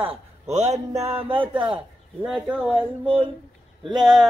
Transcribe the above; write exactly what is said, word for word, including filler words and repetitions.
والنعمة لك والملك لا.